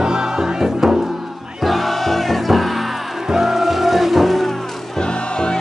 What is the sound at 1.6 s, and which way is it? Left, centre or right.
Music, centre.